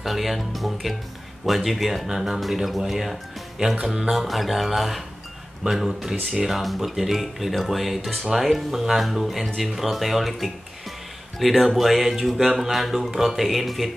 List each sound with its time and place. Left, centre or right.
0.0 s speech: centre
3.8 s speech: right
4.1 s speech: centre